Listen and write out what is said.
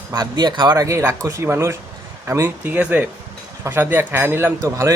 ভাত দিয়ে খাওয়ার আগে রাক্ষসী মানুষ আমি, ঠিক আছে, শশা দিয়ে খায়া নিলাম, তো ভালোই।